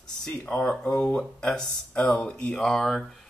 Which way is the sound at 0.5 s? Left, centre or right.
Left.